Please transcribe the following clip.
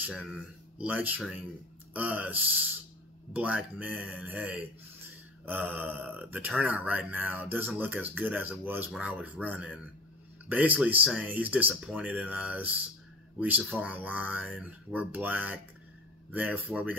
Lecturing us black men, hey, the turnout right now doesn't look as good as it was when I was running. Basically saying he's disappointed in us. We should fall in line. We're black. Therefore, we